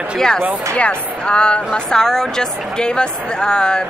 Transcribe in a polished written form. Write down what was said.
Yes, well? Yes. Massaro just gave us